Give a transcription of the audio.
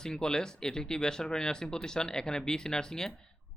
College, এটি একটি বেসরকারি নার্সিং প্রতিষ্ঠান। এখানে বিএসসি নার্সিংয়ে।